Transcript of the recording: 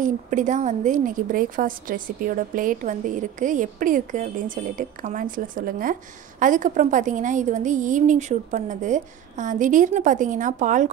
இப்படி தான் வந்து இன்றைக்கி பிரேக்ஃபாஸ்ட் ரெசிபியோட பிளேட் வந்து இருக்குது. எப்படி இருக்குது அப்படின்னு சொல்லிட்டு கமெண்ட்ஸில் சொல்லுங்கள். அதுக்கப்புறம் பார்த்தீங்கன்னா இது வந்து ஈவினிங் ஷூட் பண்ணது. திடீர்னு பார்த்தீங்கன்னா பால்.